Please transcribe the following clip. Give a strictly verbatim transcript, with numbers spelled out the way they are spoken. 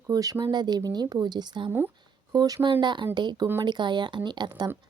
కూష్మాండదేవిని పూజిస్తాము. కూష్మాండ అంటే గుమ్మడికాయ అని అర్థం.